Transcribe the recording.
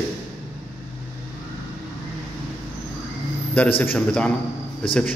ده ال reception بتاعنا، reception.